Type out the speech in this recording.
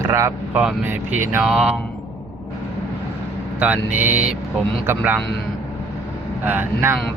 ครับพ่อแม่พี่น้อง ตอนนี้ผมกำลัง นั่ง